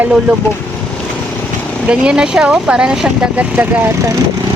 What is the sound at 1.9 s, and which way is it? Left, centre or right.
Speech, centre.